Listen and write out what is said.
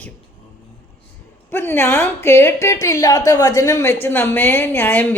ഇപ്പം ഞാൻ കേട്ടിട്ടില്ലാത്ത വചനം വെച്ച് നമ്മെ ന്യായം.